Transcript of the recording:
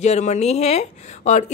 Germany है और।